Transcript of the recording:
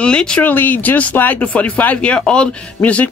Literally just like the 45-year-old music.